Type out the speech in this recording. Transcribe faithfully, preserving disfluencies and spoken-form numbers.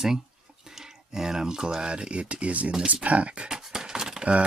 And I'm glad it is in this pack. Uh,